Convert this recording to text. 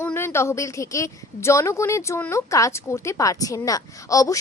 উন্নয়ন তহবিল থেকে জনগণের জন্য কাজ করতে পারছেন না।